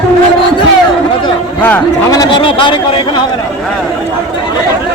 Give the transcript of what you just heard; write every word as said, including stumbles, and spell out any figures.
হ্যাঁ, ঝামেলা করো বাইরে করো, এখানে হবে না।